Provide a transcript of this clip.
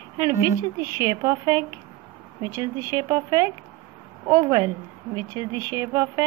And which is the shape of egg? Which is the shape of egg? Oval. Which is the shape of egg?